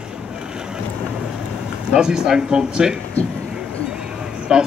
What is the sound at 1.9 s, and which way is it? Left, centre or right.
Speech, centre.